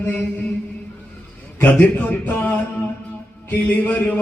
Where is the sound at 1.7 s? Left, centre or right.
Left.